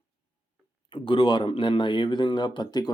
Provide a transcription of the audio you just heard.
గురువారం నిన్న ఏ విధంగా పత్తి.